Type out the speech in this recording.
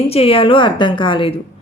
ఏం చేయాలో అర్థం కాలేదు.